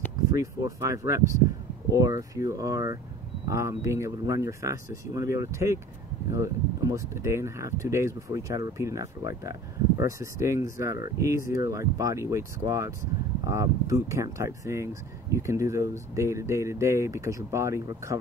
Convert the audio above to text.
3, 4, 5 reps, or if you are being able to run your fastest, you want to be able to take, almost a day and a half, 2 days before you try to repeat an effort like that. Versus things that are easier, like body weight squats, boot camp type things, you can do those day to day to day because your body recovers.